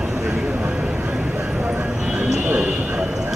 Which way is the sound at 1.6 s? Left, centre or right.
Right.